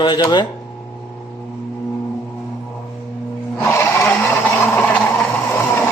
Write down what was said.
হয়ে যাবে।